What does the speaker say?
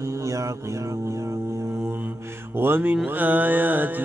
يعقلون. ومن آياته.